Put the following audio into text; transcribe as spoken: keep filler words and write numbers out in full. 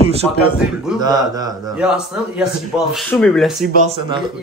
Пока Всё похуй. Дым был, Да, да, да. Я остановил, я съебался. В шуме, бля, съебался нахуй.